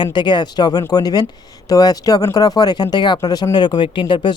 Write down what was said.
এখান থেকে অ্যাপসটি ওপেন করে নেবেন। তো অ্যাপসটি ওপেন করার পর এখান থেকে আপনাদের সামনে এরকম একটি ইন্টারফেস।